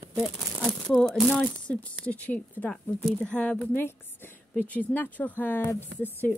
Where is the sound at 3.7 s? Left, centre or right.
Left.